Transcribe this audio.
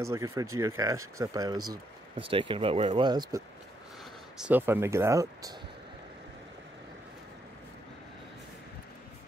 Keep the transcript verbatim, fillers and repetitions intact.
I was looking for a geocache, except I was mistaken about where it was, but still fun to get out.